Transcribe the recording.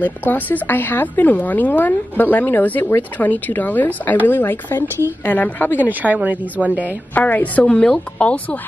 Lip glosses. I have been wanting one, but let me know, is it worth $22? I really like Fenty, and I'm probably gonna try one of these one day. All right, so Milk also